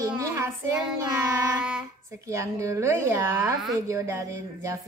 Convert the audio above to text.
Ini hasilnya. Sekian dulu ya video dari Javi.